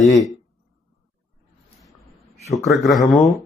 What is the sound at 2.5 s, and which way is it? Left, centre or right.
Speech, centre.